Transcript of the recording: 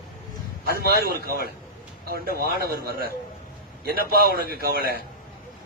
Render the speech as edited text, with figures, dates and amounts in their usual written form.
அது மாதிரி ஒரு கவலை. அவன்கிட்ட வானவர் வர்றார். என்னப்பா உனக்கு கவலை?